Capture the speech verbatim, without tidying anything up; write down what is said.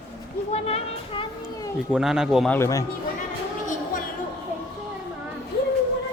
อีกัวน่าไงคะนี่ไง อีกัวน่าน่ากลัวมากเลยแม่ อีกัวน่าลูกอีอ้วนลูก เซ็นเซอร์มา